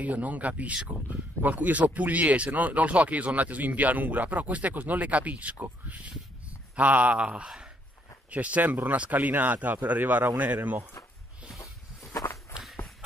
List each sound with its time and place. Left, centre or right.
0.0 s speech: right
6.7 s speech: right
7.4 s speech: centre
8.3 s speech: right
12.1 s walk: left